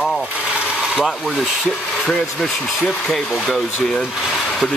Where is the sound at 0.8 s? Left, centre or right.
Centre.